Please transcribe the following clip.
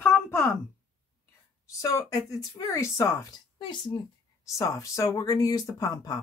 Pom-pom. So it's very soft, nice and soft. So we're going to use the pom-pom.